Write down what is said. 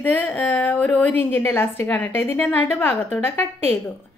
ഇത് ഒരു 1 ഇഞ്ചിന്റെ ഇലാസ്റ്റിക്കാണ് കേട്ടോ. ഇതിന്റെ നടുഭാഗത്തൂടെ കട്ട് ചെയ്തു.